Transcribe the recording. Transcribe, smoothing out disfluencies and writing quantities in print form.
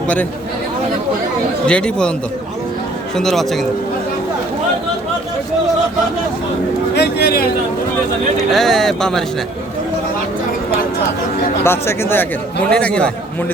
একবারে রেডি পর্যন্ত সুন্দর বাচ্চা কিন্তু। এ পা মারিস না, বাচ্চা কিন্তু একের। মুন্ডি নাকি ভাই? মুন্ডি।